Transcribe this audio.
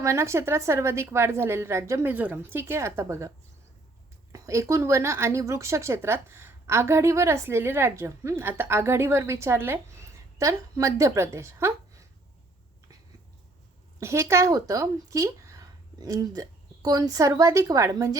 वनक्षेत्रात सर्वाधिक वाढ झालेले राज्य मिझोरम. ठीक आहे. आता बघा, एकूण वन आणि वृक्ष क्षेत्रात आघाडीवर असलेले राज्य. आता आघाडीवर विचारले तर मध्य प्रदेश. हां, हे काय होतं की कोण सर्वाधिक वाढ म्हणजे.